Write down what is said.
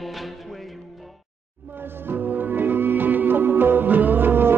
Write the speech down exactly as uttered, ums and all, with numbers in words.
Where you are. My story of love.